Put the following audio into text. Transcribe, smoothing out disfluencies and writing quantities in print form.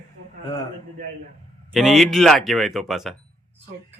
હા. એને ઈડલા કહેવાય તો પાછા.